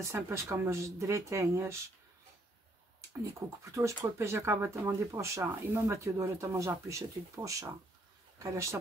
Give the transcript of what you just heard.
Sempre as camas direitinhas. E com cobertores, porque depois acaba também de ir para o chão. E Mama Teodora também já picha tudo para o chão. Quero esta.